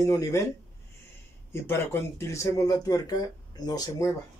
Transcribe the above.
Mismo nivel, y para cuando utilicemos la tuerca no se mueva.